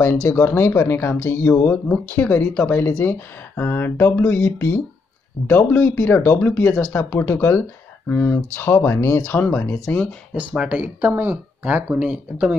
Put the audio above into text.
तपाईँले चाहिँ गर्नै पर्ने काम चाहिँ यो हो। मुख्य गरी तपाईँले चाहिँ WEP र WPA जस्ता प्रोटोकल छन् भने चाहिँ यसबाट एकदमै ह्याक हुने एकदमै।